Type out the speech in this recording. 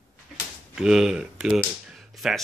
Good, good. Fast.